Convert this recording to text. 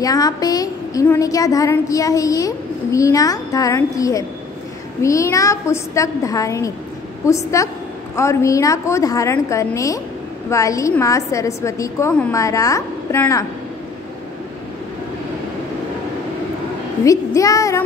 यहाँ पे इन्होंने क्या धारण किया है? ये वीणा धारण की है। वीणा पुस्तक धारिणी, पुस्तक और वीणा को धारण करने वाली माँ सरस्वती को हमारा प्रणाम। विद्यारंभ।